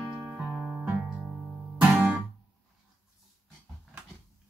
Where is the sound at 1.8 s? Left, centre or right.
Centre.